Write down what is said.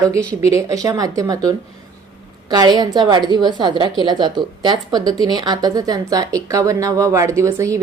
आरोग्य शिबिरे अशा माध्यमातून काळे यांचा वाढदिवस साजरा केला जातो. त्याच पद्धतीने आताचा त्यांचा 51वा वाढदिवसही.